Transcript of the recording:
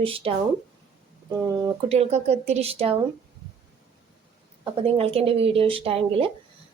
ഇഷ്ടമാവും, കുട്ടികൾക്കൊക്കെ ഒത്തിരി ഇഷ്ടമാവും. അപ്പോൾ നിങ്ങൾക്ക് എന്റെ വീഡിയോ ഇഷ്ടമായെങ്കിൽ